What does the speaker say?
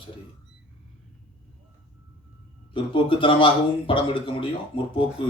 சரி, பிற்போக்குத்தனமாகவும் படம் எடுக்க முடியும், முற்போக்கு.